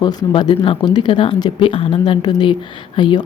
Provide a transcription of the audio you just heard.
బాధ్యత నాకుంది కదా అని చెప్పి ఆనంద్ అంటుంది. అయ్యో.